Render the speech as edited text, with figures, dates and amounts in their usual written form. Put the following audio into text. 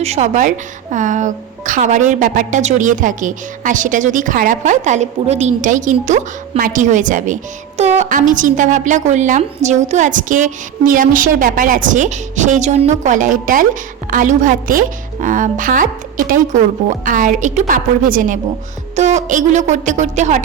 সবার খাবারের ব্যাপারটা জড়িয়ে থাকে, আর সেটা যদি খারাপ হয় তাহলে পুরো দিনটাই কিন্তু মাটি হয়ে যাবে। তো আমি চিন্তা ভাবনা করলাম, যেহেতু আজকে নিরামিষের ব্যাপার আছে, সেই জন্য কলাইয়ের ডাল, আলু ভাতে ভাত এটাই করব, আর একটু পাঁপড় ভেজে নেব। তো এগুলো করতে করতে হঠাৎ।